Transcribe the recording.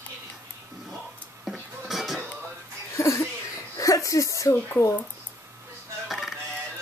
That's just so cool.